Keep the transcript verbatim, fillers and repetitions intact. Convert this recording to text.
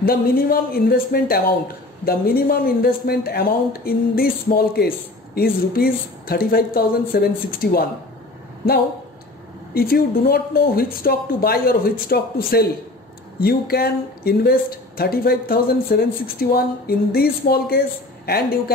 The minimum investment amount, the minimum investment amount in this small case is rupees thirty-five thousand seven hundred sixty-one. Now, if you do not know which stock to buy or which stock to sell, you can invest thirty-five thousand seven hundred sixty-one in this small case and you can